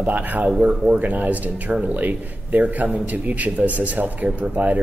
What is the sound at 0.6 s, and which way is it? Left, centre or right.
Speech, right.